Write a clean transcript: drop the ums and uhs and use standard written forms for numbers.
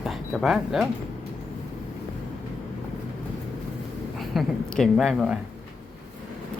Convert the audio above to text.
ไปกลับบ้านแล้ว เก่งมากโนอา